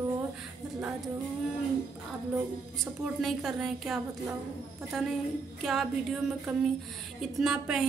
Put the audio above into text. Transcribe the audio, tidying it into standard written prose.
मतलब जो आप लोग सपोर्ट नहीं कर रहे हैं, क्या बतलाऊँ, पता नहीं क्या वीडियो में कमी इतना।